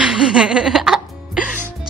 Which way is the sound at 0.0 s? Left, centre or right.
Centre.